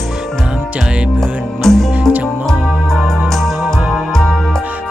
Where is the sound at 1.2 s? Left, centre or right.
Centre.